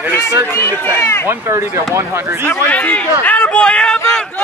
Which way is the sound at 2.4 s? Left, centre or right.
Left.